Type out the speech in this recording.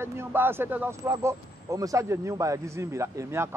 Ennyumba, sente za struggle. Omusajja ennyumba yagizimbira emyaka.